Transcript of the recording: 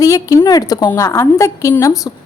பெரிய கிண்ணம் எடுத்துக்கோங்க. அந்த கிண்ணம்